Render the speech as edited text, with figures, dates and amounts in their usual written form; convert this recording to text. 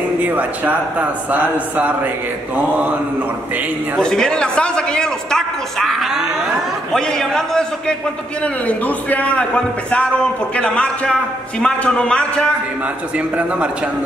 Bachata, salsa, reggaetón, norteña. Pues si viene la salsa, que lleguen los tacos. ¡Ah! Oye, y hablando de eso, ¿qué? ¿Cuánto tienen en la industria? ¿Cuándo empezaron? ¿Por qué la marcha? ¿Si marcha o no marcha? Sí, marcha, siempre anda marchando.